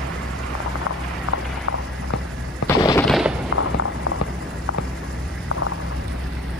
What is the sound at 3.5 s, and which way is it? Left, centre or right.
Music, left.